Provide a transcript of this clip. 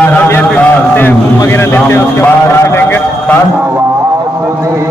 चलिए फिर चलते हैं, रूम वगैरह लेते हैं, उसके बाद फिर मिलेंगे।